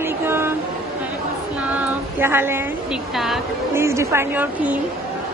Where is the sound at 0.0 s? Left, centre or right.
Centre.